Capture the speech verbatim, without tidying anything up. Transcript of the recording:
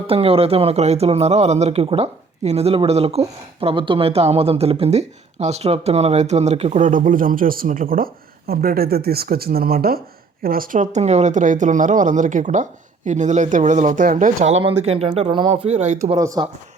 వ్యాప్తంగా ఎవరైతే మనకు రైతులు ఉన్నారో వారందరికీ కూడా ఈ నిధుల విడుదలకు ప్రభుత్వం అయితే ఆమోదం తెలిపింది. రాష్ట్ర వ్యాప్తంగా ఉన్న రైతులందరికీ కూడా డబ్బులు జమ చేస్తున్నట్లు కూడా అప్డేట్ అయితే తీసుకొచ్చిందనమాట. ఈ రాష్ట్ర వ్యాప్తంగా ఎవరైతే రైతులు ఉన్నారో వారందరికీ కూడా ఈ నిధులు అయితే విడుదలవుతాయి. అంటే చాలామందికి ఏంటంటే రుణమాఫీ, రైతు భరోసా.